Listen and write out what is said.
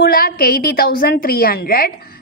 2,80,300.